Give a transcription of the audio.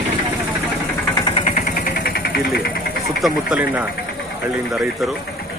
ಇಲ್ಲಿ ಸುತ್ತಮುತ್ತಲಿನ ಹಳ್ಳಿಯಿಂದ ರೈತರು.